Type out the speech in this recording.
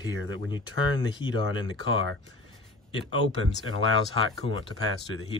Here that when you turn the heat on in the car, it opens and allows hot coolant to pass through the heat.